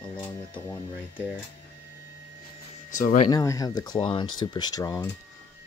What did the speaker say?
Along with the one right there. So right now I have the claw on super strong.